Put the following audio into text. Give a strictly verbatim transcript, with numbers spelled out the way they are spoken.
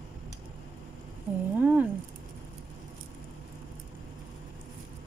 Ayan.